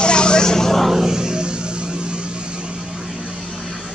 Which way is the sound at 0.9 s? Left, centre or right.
Centre.